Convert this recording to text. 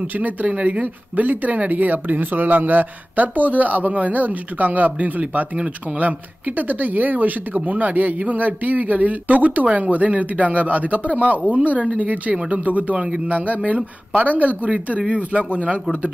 சின்னத்திரை நடிகை, வெள்ளித்திரை நடிகை அப்படின்னு சொல்லலாங்க. தற்போது அவங்க என்ன செஞ்சுட்டு இருக்காங்க அப்படின்னு சொல்லி பார்த்தீங்கன்னு வச்சுக்கோங்களேன், கிட்டத்தட்ட 7 வருஷத்துக்கு முன்னாடியே இவங்க டிவிகளில் தொகுத்து வழங்குவதை நிறுத்திட்டாங்க. அதுக்கப்புறமா 1-2 நிகழ்ச்சியை மட்டும் தொகுத்து வழங்கியிருந்தாங்க. மேலும் படங்கள் குறித்து ரிவ்யூஸ்லாம் கொஞ்ச நாள் கொடுத்துட்டு